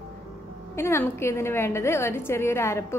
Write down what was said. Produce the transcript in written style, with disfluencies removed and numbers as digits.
ഇനി നമുക്ക് ഇതിന് വേണ്ടത് ഒരു ചെറിയൊരു അരപ്പ്.